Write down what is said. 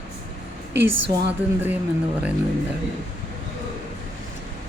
ഈ സ്വാതന്ത്ര്യം എന്ന് പറയുന്നത് എന്താണ്?